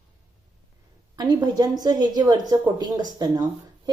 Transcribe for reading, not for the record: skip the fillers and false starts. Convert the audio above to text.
आणि भज्यांचं हे जे वरचं कोटिंग असतं ना, हे.